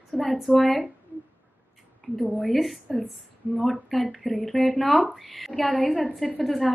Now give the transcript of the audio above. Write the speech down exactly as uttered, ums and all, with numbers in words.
So that's why the voice is not that great right now. Yeah guys, that's it for this.